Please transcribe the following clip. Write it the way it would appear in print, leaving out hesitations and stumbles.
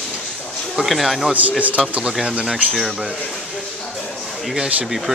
Looking at, I know it's tough to look ahead the next year, but you guys should be pretty.